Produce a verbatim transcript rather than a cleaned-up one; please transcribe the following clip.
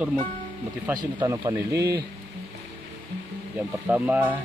Motivasi untuk tanam vanili yang pertama.